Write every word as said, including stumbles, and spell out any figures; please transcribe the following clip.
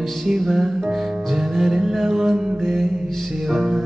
ಶಿವ, ಜನರೆಲ್ಲ ಒಂದೇ ಶಿವ.